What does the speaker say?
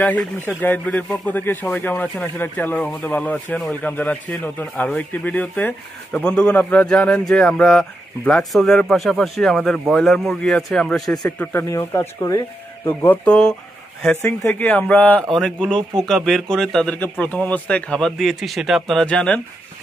Zahid mister Zahid বিডির পক্ষ থেকে সবাই কেমন আছেন? আশা রাখছি আল্লাহর রহমতে ভালো আছেন। Welcome জানাচ্ছি নতুন আরো একটি ভিডিওতে। তো বন্ধুগণ, আপনারা জানেন যে আমরা ব্ল্যাক সোলজারের পাশাপাশি আমাদের ব্রয়লার মুরগি আছে, আমরা সেই সেক্টরটা নিয়েও কাজ করি। তো গত হ্যাসিং থেকে আমরা অনেকগুলো পোকা বের করে তাদেরকে প্রথম অবস্থায় খাবার দিয়েছি, সেটা আপনারা জানেন।